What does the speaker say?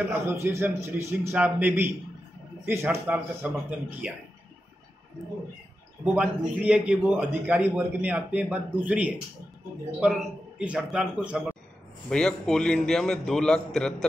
Association Shri Singh साहब ने भी इस हड़ताल का समर्थन किया है। वो बात दूसरी है कि वो अधिकारी वर्ग में आते हैं, बात दूसरी है, पर इस हड़ताल को समर्थन। भैया, कोल इंडिया में 2,73।